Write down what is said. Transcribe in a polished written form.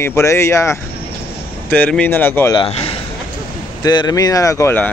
Y por ahí ya termina la cola. Termina la cola.